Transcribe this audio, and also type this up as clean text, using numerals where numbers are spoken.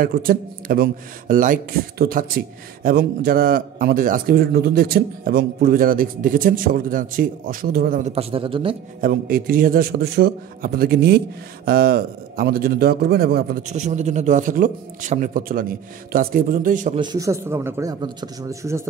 করছেন এবং লাইক তো থাকছেই। এবং যারা আমাদের আজকের ভিডিওটি নতুন দেখছেন এবং পূর্বে যারা দেখেছেন সকলকে জানাচ্ছি অসংখ্য ধন্যবাদ আমাদের পাশে থাকার জন্য। এবং এই 30,000 সদস্য আপনাদেরকে নিয়েই আমাদের জন্য দোয়া করবেন এবং আপনাদের ছোটো সমাজের জন্য দোয়া থাকলো সামনের পথ চলা নিয়ে। তো আজকে এই পর্যন্তই, সকলের সুস্বাস্থ্য কামনা করে আপনাদের ছোটো সমাজের সুস্বাস্থ্য।